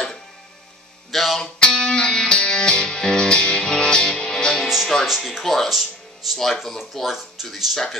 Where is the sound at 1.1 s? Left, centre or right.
Centre.